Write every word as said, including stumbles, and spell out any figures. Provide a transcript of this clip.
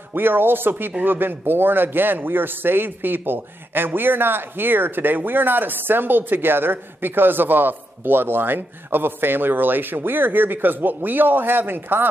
We are also people who have been born again. We are saved people. And we are not here today. We are not assembled together because of a bloodline, of a family relation. We are here because what we all have in common